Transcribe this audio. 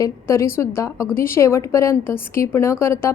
तरीसुद्धा अगदी शेवटपर्यंत स्किप न करता.